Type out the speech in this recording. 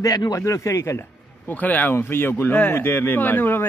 بيعني وحده لا شريك له. وكان يعاون فيا وقول لهم وداير لي live.